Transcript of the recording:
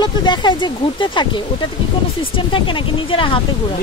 তো দেখায় যে ঘুরতে থাকে, ওটাতে কি কোনো সিস্টেম থাকে নাকি নিজেরা হাতে ঘোরায়?